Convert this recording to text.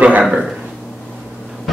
Hamburger.